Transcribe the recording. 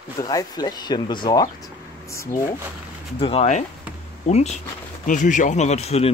Drei Fläschchen besorgt. 2, 3 und natürlich auch noch was für den